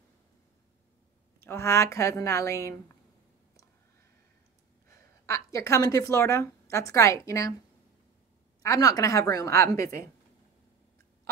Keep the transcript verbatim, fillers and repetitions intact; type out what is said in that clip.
Oh, hi, Cousin Eileen. I, you're coming through Florida? That's great, you know. I'm not gonna have room. I'm busy.